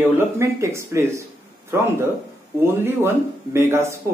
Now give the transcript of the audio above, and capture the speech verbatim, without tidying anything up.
Development takes place from the only one megaspore.